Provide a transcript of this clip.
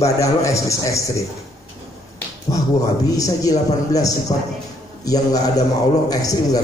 Ibadah lo ekstrim. Wah, gua nggak bisa ji 18 sifat yang nggak ada sama Allah ekstrim nggak.